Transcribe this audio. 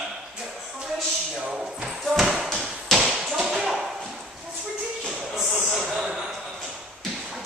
No, Horatio, don't get up. That's ridiculous. I